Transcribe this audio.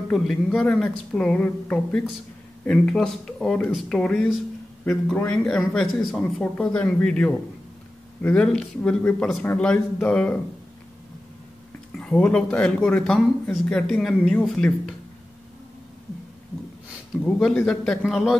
To linger and explore topics, interest or stories with growing emphasis on photos and video. Results will be personalized. The whole of the algorithm is getting a new lift. Google is a technology.